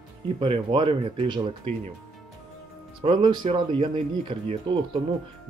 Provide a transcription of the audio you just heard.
і переварювання тих же лектинів. Справедливості ради, я не лікар-дієтолог, тому